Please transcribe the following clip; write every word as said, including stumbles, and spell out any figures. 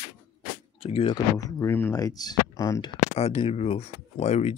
to give that kind of rim light and adding a bit of white.